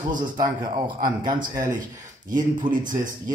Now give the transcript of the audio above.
Großes Danke auch an, ganz ehrlich, jeden Polizist,